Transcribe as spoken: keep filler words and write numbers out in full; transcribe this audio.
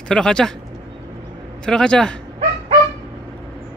들어가자. 들어가자.